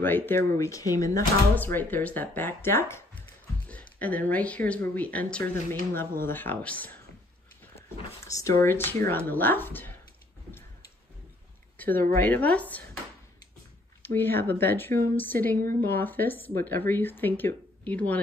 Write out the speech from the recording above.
Right there where we came in the house, right there's that back deck. And then right here is where we enter the main level of the house. Storage here on the left. To the right of us, we have a bedroom, sitting room, office, whatever you think you'd want.